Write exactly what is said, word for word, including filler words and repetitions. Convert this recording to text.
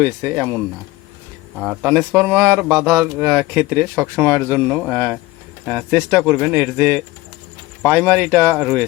রয়েছে এমন না। আর ট্রান্সফরমার বাঁধার ক্ষেত্রে সবসময়ের জন্য চেষ্টা করবেন এর যে প্রাইমারিটা রয়েছে।